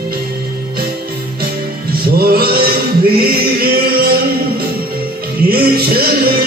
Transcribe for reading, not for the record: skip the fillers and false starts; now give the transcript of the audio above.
For I need your love, your tender.